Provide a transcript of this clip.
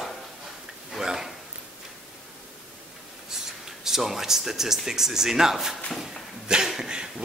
Well, so much statistics is enough.